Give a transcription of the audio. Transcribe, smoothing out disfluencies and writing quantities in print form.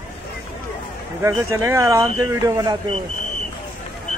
इधर से चलेंगे आराम से वीडियो बनाते हुए।